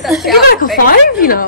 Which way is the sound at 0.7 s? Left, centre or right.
Left.